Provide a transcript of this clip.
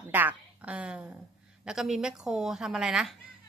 ดัก เออ แล้วก็มีแมคโครทำอะไรนะ